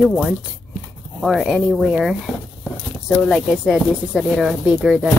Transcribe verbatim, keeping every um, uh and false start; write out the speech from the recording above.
You want or anywhere. So like I said, this is a little bigger than